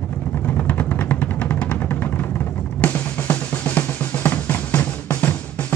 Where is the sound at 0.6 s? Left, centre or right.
Left.